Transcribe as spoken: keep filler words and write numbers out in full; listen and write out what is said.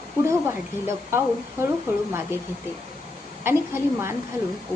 पुढं वाढलेलं पाऊल हळूहळू मागे घेते आणि खाली मान घालून.